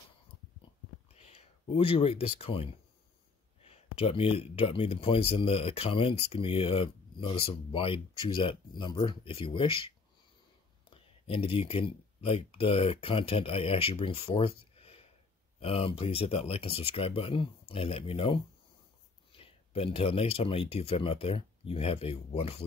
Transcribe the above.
What would you rate this coin? Drop me the points in the comments. Give me a notice of why you choose that number if you wish. And if you can like the content I actually bring forth, please hit that like and subscribe button and let me know. But until next time, my YouTube fam out there, you have a wonderful